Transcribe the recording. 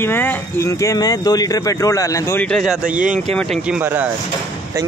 में इनके में 2 लीटर पेट्रोल डालना है, 2 लीटर ज़्यादा। ये इनके में टंकी में भरा है।